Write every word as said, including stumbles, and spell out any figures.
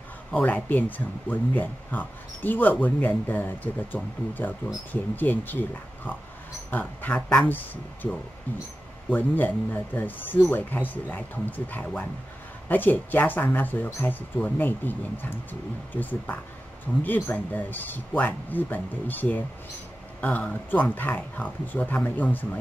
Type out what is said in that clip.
后来变成文人哈。第一位文人的这个总督叫做田健治郎哈，呃，他当时就以文人的的思维开始来统治台湾，而且加上那时候又开始做内地延长主义，就是把从日本的习惯、日本的一些呃状态，哈，比如说他们用什么。